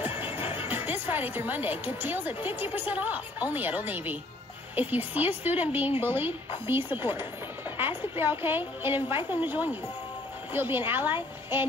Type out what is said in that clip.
This Friday through Monday, get deals at 50% off, only at Old Navy. If you see a student being bullied, be supportive. Ask if they're okay and invite them to join you. You'll be an ally and